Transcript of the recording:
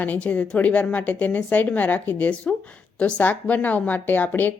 છે. તો થોડીવાર માટે તેને સાઈડમાં રાખી દેશું. તો શાક બનાવવા માટે આપણે એક